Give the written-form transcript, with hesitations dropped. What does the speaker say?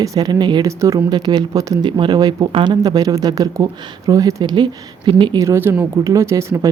శరణ్య ఏడుస్తూ రూమ్లోకి వెళ్ళిపోతుంది. మరోవైపు ఆనంద భైరవ్ దగ్గరకు రోహిత్ వెళ్ళి, పిన్ని ఈరోజు నువ్వు గుడిలో చేసిన పని.